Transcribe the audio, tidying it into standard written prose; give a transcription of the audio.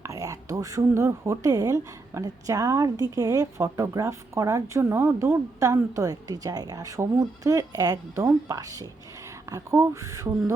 আর এত সুন্দর হোটেল, মানে চারদিকে ফটোগ্রাফ করার জন্য দুর্দান্ত একটি জায়গা, সমুদ্রের একদম পাশে। আর খুব সুন্দর।